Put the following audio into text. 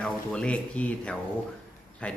เอาตัวเลขที่แถวชาย